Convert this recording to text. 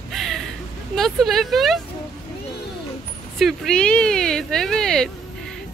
Nasıl Efe? Sürpriz, evet.